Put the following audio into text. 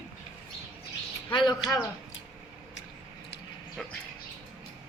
હાલો ખાવા.